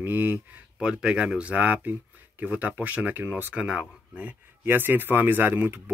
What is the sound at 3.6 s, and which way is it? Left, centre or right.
Speech, centre.